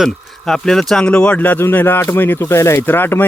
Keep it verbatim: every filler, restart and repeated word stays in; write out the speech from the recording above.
आपल्याला चांगलं वाढलं, अजून ह्याला आठ महिने तुटायला आहे, तर आठ महिने.